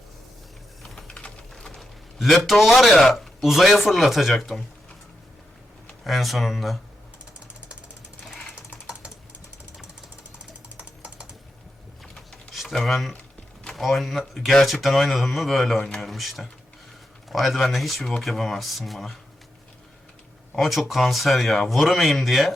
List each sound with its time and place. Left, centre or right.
0.8 s typing: centre
2.3 s speech: centre
6.1 s speech: centre
10.8 s typing: right
12.0 s a sound: centre
12.6 s speech: centre
20.6 s speech: centre